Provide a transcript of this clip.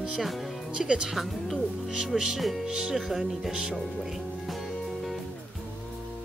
一下这个长度是不是适合你的手围。